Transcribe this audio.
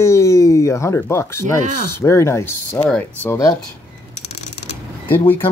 $100. Yeah. Nice. Very nice. All right. So that, did we come